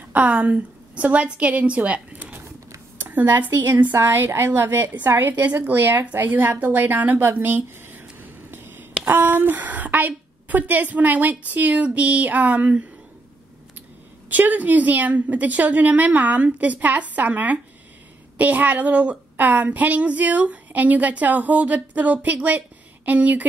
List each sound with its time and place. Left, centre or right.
0.1 s a woman's voice: centre
7.3 s a sound: right
9.0 s a woman's voice: right
14.3 s a woman's voice: right